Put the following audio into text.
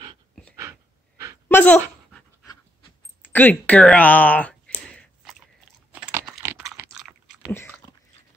Muzzle. Good girl.